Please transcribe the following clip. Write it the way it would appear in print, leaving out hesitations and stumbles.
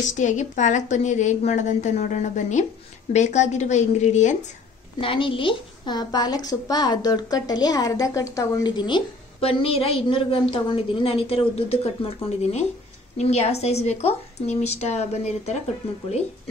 ಟೇಸ್ಟಿಯಾಗಿ ಪಾಲಕ್ ಪನ್ನೀರ್ ಹೇಗೆ ಮಾಡೋದಂತ ನೋಡೋಣ ಬನ್ನಿ. ಬೇಕಾಗಿರುವ ಇಂಗ್ರೀಡಿಯೆಂಟ್ಸ್, ನಾನಿಲ್ಲಿ ಪಾಲಕ್ ಸೊಪ್ಪ ದೊಡ್ಡ ಕಟ್ಟಲ್ಲಿ ಅರ್ಧ ಕಟ್ ತಗೊಂಡಿದ್ದೀನಿ. ಪನ್ನೀರ 200 ಗ್ರಾಮ್ ತಗೊಂಡಿದ್ದೀನಿ. ನಾನು ಈ ಥರ ಉದ್ದುದ್ದು ಕಟ್ ಮಾಡ್ಕೊಂಡಿದ್ದೀನಿ. ನಿಮ್ಗೆ ಯಾವ ಸೈಜ್ ಬೇಕೋ ನಿಮ್ಮ ಇಷ್ಟ ಬಂದಿರೋ ಥರ ಕಟ್ ಮಾಡ್ಕೊಳ್ಳಿ.